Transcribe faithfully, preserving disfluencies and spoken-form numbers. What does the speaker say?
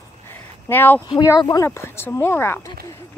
Now, we are gonna put some more out.